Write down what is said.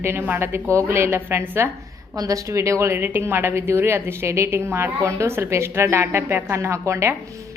Continue ಮಾಡೋದಕ್ಕೆ ಹೋಗಲೇ ಇಲ್ಲ ಫ್ರೆಂಡ್ಸ. ಒಂದಷ್ಟು ವೀಡಿಯೋಗಳು ಎಡಿಟಿಂಗ್ ಮಾಡವಿದ್ದೀವಿ ರೀ. ಅದಿಷ್ಟು ಎಡಿಟಿಂಗ್ ಮಾಡಿಕೊಂಡು ಸ್ವಲ್ಪ ಎಕ್ಸ್ಟ್ರಾ ಡಾಟಾ ಪ್ಯಾಕನ್ನು ಹಾಕ್ಕೊಂಡೆ.